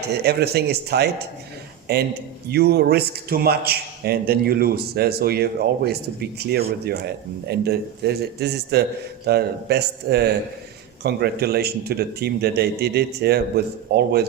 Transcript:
Everything is tight, and you risk too much, and then you lose. So you have always to be clear with your head. And this is the best congratulations to the team that they did it. Yeah, with always.